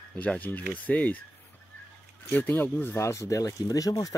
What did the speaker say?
No jardim de vocês. Eu tenho alguns vasos dela aqui, mas deixa eu mostrar.